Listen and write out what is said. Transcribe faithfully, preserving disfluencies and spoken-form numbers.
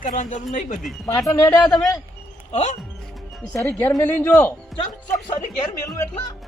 કરવાની જરૂર નહીં બધી. પાટણ હેડ્યા તમે? હો. એ સરી ઘેર મેલીને જો. ચમ ચમ સરી ઘેર મેલું એટલે?